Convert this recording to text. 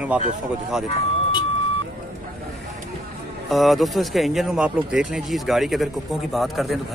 आप दोस्तों को दिखा देता हूँ। दोस्तों इसका इंजन रूम आप लोग देख लें जी। इस गाड़ी के अगर कुप्पों की बात करते हैं तो।